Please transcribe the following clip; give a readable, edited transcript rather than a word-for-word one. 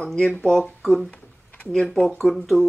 Nguyen Phu Cung tu.